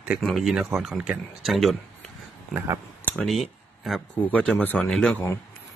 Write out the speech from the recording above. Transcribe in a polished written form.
เทคโนโลยีนครขอนแก่นช่างยนต์ นะครับ วันนี้นะครับครูก็จะมาสอนในเรื่องของ